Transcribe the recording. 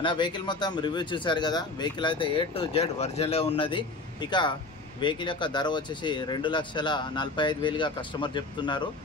నా వెహికల్ మొత్తం రివ్యూ చూశారు కదా. వెహికల్ అయితే A to Z వర్జన్లో ఉన్నది. ఇక వెహికల్ యొక్క ధర వచ్చేసి 2,45,000గా కస్టమర్ చెప్తున్నారు.